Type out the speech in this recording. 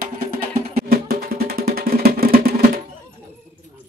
(no speech)